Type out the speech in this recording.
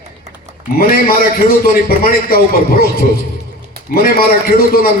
મને મારા ખેડૂતોની પ્રમાણિકતા ઉપર ભરોસો છે. મને મારા ખેડૂતોના.